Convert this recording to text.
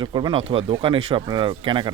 করবেন অথবা দোকানে এসে আপনারা কেনাকাটা।